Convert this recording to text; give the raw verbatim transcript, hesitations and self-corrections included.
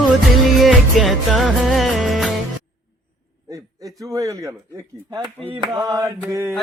दिल ये कहता है। এই এই চুপ হয়ে গেল কেন? এ কি? Happy birthday.